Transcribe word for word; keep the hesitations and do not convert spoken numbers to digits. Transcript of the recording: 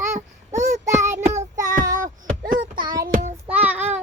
ลูกไดโนเสาร์ลูกไดโนเสาร์.